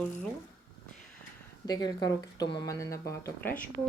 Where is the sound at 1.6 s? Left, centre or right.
Centre.